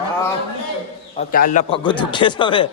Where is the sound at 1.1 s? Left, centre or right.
Left.